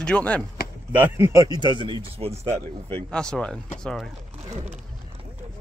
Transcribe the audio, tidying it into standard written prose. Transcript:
Did you want them? No, he doesn't. He just wants that little thing. That's all right then. Sorry.